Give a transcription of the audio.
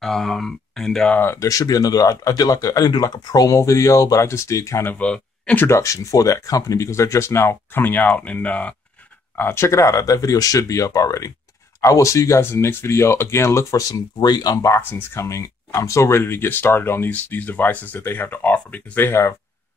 And there should be another. I didn't do like a promo video, but I just did kind of a introduction for that company because they're just now coming out, and check it out. That video should be up already. I will see you guys in the next video. Again, look for some great unboxings coming. I'm so ready to get started on these devices that they have to offer because they have